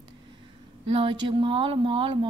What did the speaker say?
លយជើងមកល្មល្ម។